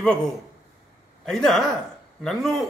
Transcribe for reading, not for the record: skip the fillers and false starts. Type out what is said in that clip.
ఇవ్వకు. అయినా నన్ను.